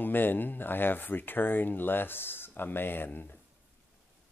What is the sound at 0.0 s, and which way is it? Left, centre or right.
Speech, left.